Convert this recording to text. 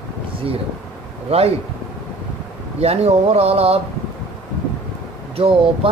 0, right. यानी overall आप जो ओपन।